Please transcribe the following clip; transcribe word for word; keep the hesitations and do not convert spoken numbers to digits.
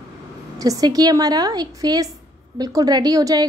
जिससे कि हमारा एक फेस बिल्कुल रेडी हो जाएगा।